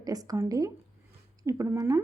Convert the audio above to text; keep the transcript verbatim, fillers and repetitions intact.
పెట్టేసుకోండి. ఇప్పుడు మనం.